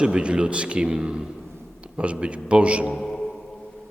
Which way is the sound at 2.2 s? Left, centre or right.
Right.